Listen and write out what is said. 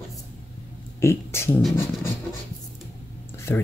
18, 30.